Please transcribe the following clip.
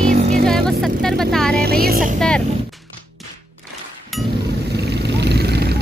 इसके जो है वो 70 बता रहे हैं भाई, ये 70।